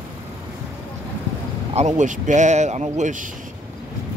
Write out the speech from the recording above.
I don't wish bad. I don't wish.